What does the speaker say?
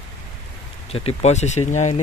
Jadi posisinya ini